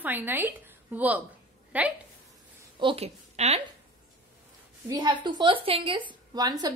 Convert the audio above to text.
Finite verb, right? Okay, and we have to, first thing is one